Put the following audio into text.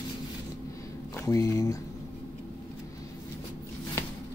Queen.